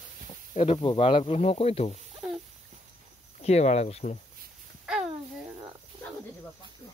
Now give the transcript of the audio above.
ଏ ରୂପ, ବାଳକୃଷ୍ଣ କହିଥୁ? କିଏ ବାଳକୃଷ୍ଣ?